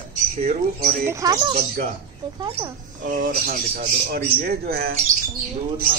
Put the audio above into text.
शेरू और एक है बग्गा। दिखा दो। और हाँ दिखा दो। और ये जो है दूध।